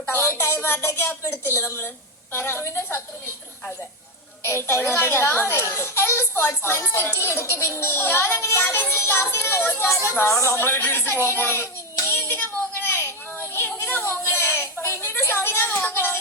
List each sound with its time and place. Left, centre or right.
0.1 s a child's voice: left
4.4 s a child's voice: left
9.9 s a child's voice: left
10.4 s hands: left
13.8 s a sound: left
15.8 s music: left